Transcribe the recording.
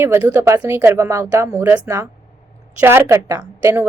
વધુ તપાસણી કરવામાં આવતા મોરસના ચાર કટ્ટા, તેનું